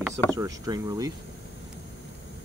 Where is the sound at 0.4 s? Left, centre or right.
Centre.